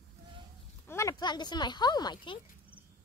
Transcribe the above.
I'm gonna plant this in my home, I think.